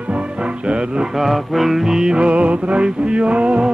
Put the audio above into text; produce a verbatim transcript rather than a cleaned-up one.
Cerca quel nido tra i fiori.